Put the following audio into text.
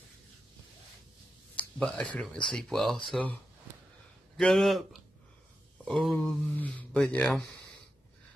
But I couldn't really sleep well, so I got up. But yeah.